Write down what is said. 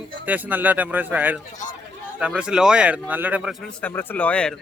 അത്യാവശ്യം നല്ല ടെമ്പറേച്ചർ ആയിരുന്നു. ടെമ്പറേച്ചർ ലോ ആയിരുന്നു. നല്ല temperature means temperature law ആയിരുന്നു.